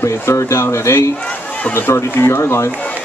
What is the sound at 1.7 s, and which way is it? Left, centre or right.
Speech, left.